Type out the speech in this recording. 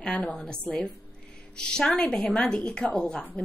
Animal and a slave. Shani behema di'ika ora. When